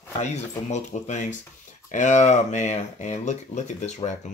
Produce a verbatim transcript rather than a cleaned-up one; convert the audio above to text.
I use it for multiple things. Oh man, and look, look at this wrapping.